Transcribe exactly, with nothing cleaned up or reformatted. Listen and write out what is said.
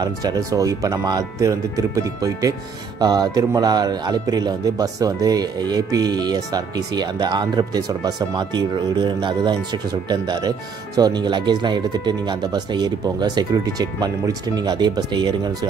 ஆரம்பிச்சிட்டாரு. ஸோ இப்போ நம்ம அடுத்து வந்து திருப்பதிக்கு போயிட்டு திருமலா அலிப்பிரியில் வந்து பஸ்ஸு வந்து ஏபிஎஸ்ஆர்டிசி அந்த ஆந்திர பிரதேசோட பஸ்ஸை மாற்றி விடுன்னு அதுதான் இன்ஸ்ட்ரக்ஷன் சொல்லிட்டு இருந்தார். ஸோ நீங்கள் லக்கேஜ்லாம் எடுத்துகிட்டு நீங்கள் அந்த பஸ்ஸில் ஏறி போங்க, செக்யூரிட்டி செக் பண்ணி முடிச்சுட்டு நீங்கள் அதே பஸ்ஸில் ஏறுங்கன்னு சொல்லி.